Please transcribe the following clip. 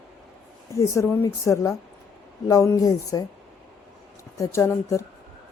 हे सर्व मिक्सरला लावून घ्यायचं आहे. त्याच्यानंतर.